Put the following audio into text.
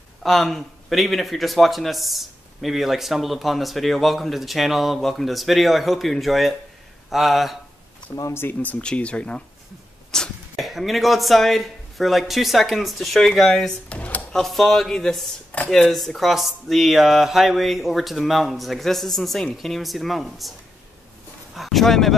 But even if you're just watching this, maybe you like stumbled upon this video, welcome to the channel, welcome to this video. I hope you enjoy it. So mom's eating some cheese right now. I'm gonna go outside for like 2 seconds to show you guys how foggy this is across the highway over to the mountains. Like, this is insane. You can't even see the mountains. Try my best.